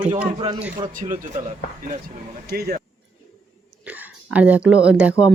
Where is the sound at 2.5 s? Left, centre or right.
Right.